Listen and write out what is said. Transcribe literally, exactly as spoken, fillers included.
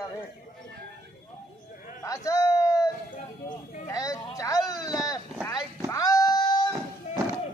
चल left right.